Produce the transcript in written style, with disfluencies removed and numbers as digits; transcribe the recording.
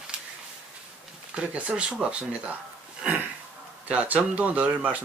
그렇게 쓸 수가 없습니다. 자, 점도 늘 말씀.